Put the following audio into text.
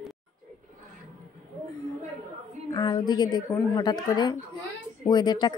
আর ওদিকে দেখুন হঠাৎ করে ওয়েদারটা।